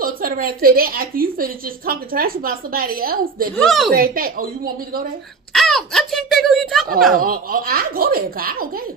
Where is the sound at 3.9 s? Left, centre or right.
Right.